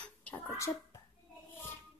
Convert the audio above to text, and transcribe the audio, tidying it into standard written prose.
Chocolate chip.